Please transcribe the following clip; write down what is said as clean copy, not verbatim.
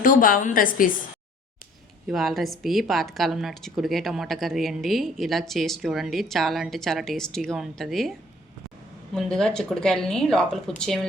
To Bhavana recipes. ఇవాళ recipe పాతకాలం నాటి చిక్కుడుకాయ టమాటా కర్రీ అండి. ఇలా చేసి చూడండి, చాలా అంటే చాలా టేస్టీగా ఉంటుంది. ముందుగా చిక్కుడుకాయలని లోపల పుచ్చేమి.